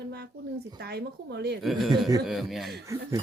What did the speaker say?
พิ่นว่าผู้หนึ่งสิตายมาคุ้มเอาเลข เออเออเออแม่น